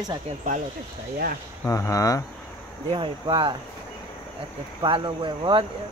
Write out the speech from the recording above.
Aquel palo que está allá. Ajá. Dijo mi papá, este palo huevón.